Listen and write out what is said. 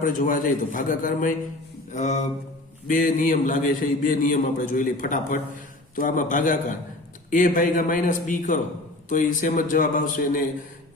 આપણે જોવા જઈએ તો ભાગાકારમાં બે નિયમ લાગે છે. એ બે નિયમ આપણે જોઈ લઈએ ફટાફટ. તો આમાં ભાગાકાર એ ભાગ્યા માઇનસ બી કરો તો એ સેમ જ જવાબ આવશે અને.